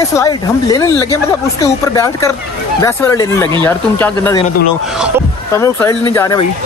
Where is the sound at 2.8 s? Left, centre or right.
Centre.